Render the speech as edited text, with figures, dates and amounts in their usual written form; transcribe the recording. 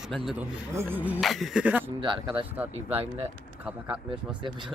Ben de dondum. Şimdi arkadaşlar İbrahim'le kapak atma yarışması yapacağız.